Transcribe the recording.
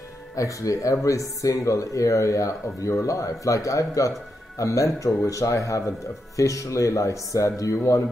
Actually, every single area of your life. Like, I've got a mentor which I haven't officially like said, do you want to